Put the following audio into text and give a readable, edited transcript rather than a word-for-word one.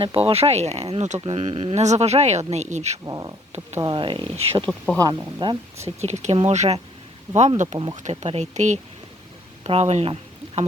Не поважає, ну, тобто не заважає одне іншому. Тобто, що тут поганого, да? Це тільки може вам допомогти перейти правильно. А